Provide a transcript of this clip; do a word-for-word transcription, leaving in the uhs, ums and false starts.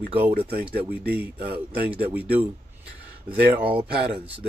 We go, the things that we do, uh, things that we do, they're all patterns.